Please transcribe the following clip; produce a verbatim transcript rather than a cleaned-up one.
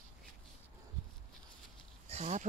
ขา